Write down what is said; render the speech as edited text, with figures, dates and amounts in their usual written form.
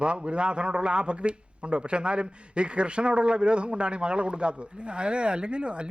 അപ്പോൾ ഗുരുനാഥനോടുള്ള ആ ഭക്തി ഉണ്ട്. പക്ഷെ എന്നാലും ഈ കൃഷ്ണനോടുള്ള വിരോധം കൊണ്ടാണ് ഈ മകളെ കൊടുക്കാത്തത്. അല്ലെങ്കിൽ.